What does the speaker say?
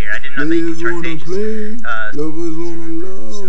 I didn't know that you can turn Players wanna pages. play, lovers wanna love.